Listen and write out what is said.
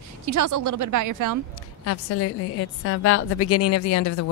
Can you tell us a little bit about your film? Absolutely. It's about the beginning of the end of the world.